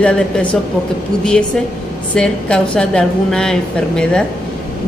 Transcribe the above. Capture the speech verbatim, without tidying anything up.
De peso porque pudiese ser causa de alguna enfermedad.